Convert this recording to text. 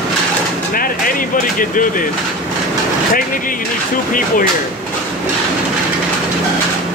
Not anybody can do this. Technically, you need two people here.